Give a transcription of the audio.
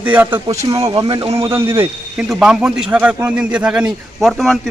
অর্থাৎ পশ্চিমবঙ্গ গভর্নমেন্ট অনুমোদন দিবে, কিন্তু বামপন্থী সরকার কোনোদিন দিয়ে থাকেনি। বর্তমান।